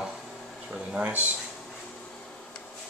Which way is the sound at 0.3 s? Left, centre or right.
Centre.